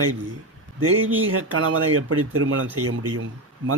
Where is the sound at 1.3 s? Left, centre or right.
Right.